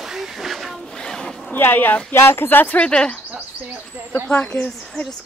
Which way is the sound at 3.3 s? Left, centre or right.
Right.